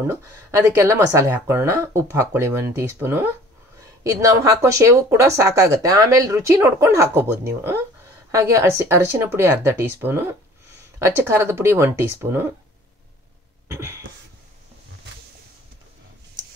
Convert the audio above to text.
ಅದಕ್ಕೆಲ್ಲ ಮಸಾಲೆ ಹಾಕ್ಕೊಳ್ಳೋಣ. ಉಪ್ಪು ಹಾಕ್ಕೊಳ್ಳಿ 1 ಟೀ ಸ್ಪೂನು. ಇದು ನಾವು ಹಾಕೋ ಶೇವು ಕೂಡ ಸಾಕಾಗುತ್ತೆ, ಆಮೇಲೆ ರುಚಿ ನೋಡ್ಕೊಂಡು ಹಾಕ್ಕೋಬೋದು ನೀವು. ಹಾಗೆ ಅರಿಶಿನ ಪುಡಿ ಅರ್ಧ ಟೀ ಸ್ಪೂನು, ಅಚ್ಚ ಖಾರದ ಪುಡಿ 1 ಟೀ ಸ್ಪೂನು.